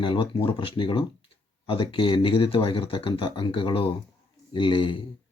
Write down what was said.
43 ಪ್ರಶ್ನೆಗಳು, ಅದಕ್ಕೆ ನಿಗದಿತವಾಗಿರ್ತಕ್ಕಂಥ ಅಂಕಗಳು ಇಲ್ಲಿ.